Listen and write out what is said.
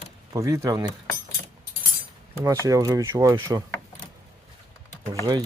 Повітря в них. Наче я вже відчуваю, що вже.